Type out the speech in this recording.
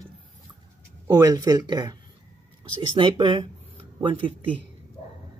Oil filter. So, Sniper 150.